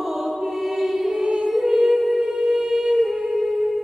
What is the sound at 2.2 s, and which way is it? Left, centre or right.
Music, right.